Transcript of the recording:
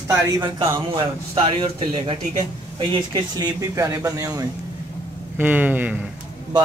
सितारी में काम हुआ है, सितारी और तिल्ले का, ठीक है। और ये इसके स्लीव भी प्यारे बने हुए हैं।